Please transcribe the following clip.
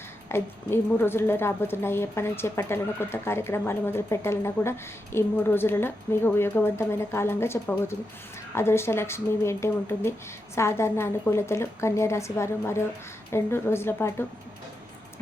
ఈ 3 రోజుల్లో రాబోతున్నాయి. ఏ పని చేపట్టాలన్నా, కొత్త కార్యక్రమాలు మొదలు పెట్టాలన్నా కూడా ఈ 3 రోజులలో మీకు ఉపయోగవంతమైన కాలంగా చెప్పబోతుంది. అదృష్ట లక్ష్మి వెంటే ఉంటుంది. సాధారణ అనుకూలతలు కన్యారాశి వారు మరో 2 రోజుల పాటు.